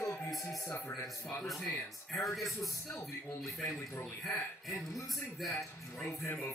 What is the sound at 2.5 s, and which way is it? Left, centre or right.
Speech, left.